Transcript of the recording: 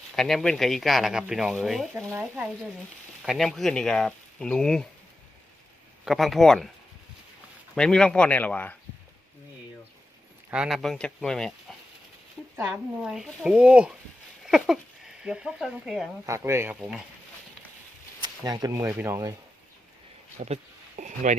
ขันย่ำเว้นกับอีกาล่ะครับพี่น้องเอ้ย โอ้ยจังไรไข่ด้วยนี่ ขันย่ำขึ้นนี่ก็หนูกับพังพรแม่นมีพังพรแน่หรอวะ มีอยู่ เอานับเบิ่งจักหน่วยแม่ 13หน่วยก็ โอ้ เดี๋ยวพวกเครื่องแผง หักเลยครับผมย่างจนเมื่อยพี่น้องเอ้ยแล้วไปหน่วย